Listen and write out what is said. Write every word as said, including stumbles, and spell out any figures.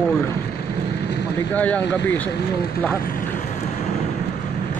Maligayang gabi sa inyong lahat.